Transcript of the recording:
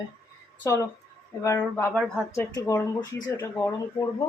চলো এবার ওর বাবার ভাতটা একটু গরম বসিয়েছি, ওটা গরম করব।